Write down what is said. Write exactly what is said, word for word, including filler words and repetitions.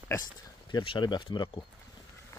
Jest. Pierwsza ryba w tym roku.